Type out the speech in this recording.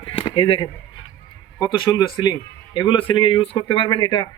এই দেখেন কত সুন্দর সিলিং, এগুলো সিলিংয়ে ইউজ করতে পারবেন। এটা।